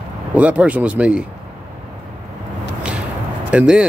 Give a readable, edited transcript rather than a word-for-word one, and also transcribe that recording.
Well, that person was me. And then